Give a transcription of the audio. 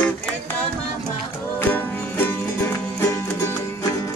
Eta mama.